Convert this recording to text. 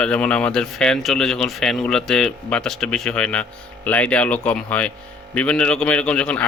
যেমন আমাদের ফ্যান চলে যখন ফ্যানগুলোতে বাতাসটা বেশি হয় না, লাইটে আলো কম হয়, বিভিন্ন রকম এরকম যখন।